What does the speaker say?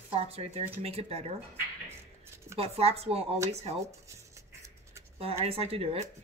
Flaps right there to make it better. But flaps won't always help. But I just like to do it.